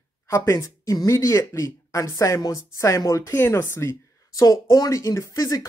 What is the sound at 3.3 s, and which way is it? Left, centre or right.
Speech, left.